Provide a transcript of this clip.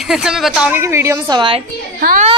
तो मैं बताऊंगी कि वीडियो में सब आए। हाँ।